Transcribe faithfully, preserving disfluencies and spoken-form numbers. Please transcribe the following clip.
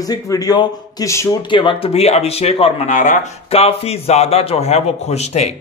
Music video की shoot के वक्त भी अभिषेक और मनारा काफी ज्यादा जो है वो खुश थे।